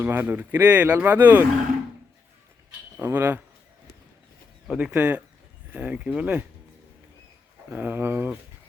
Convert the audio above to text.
বাহাদুর, কিরে লাল বাহাদুর, আমরা ওদিক থেকে কি বলে।